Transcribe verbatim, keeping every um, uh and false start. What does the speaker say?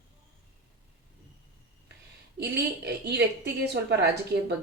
ಇಲ್ಲಿ ಈ ವ್ಯಕ್ತಿಗೆ ಸ್ವಲ್ಪ ರಾಜಕೀಯದ ಬಗ್ಗೆ.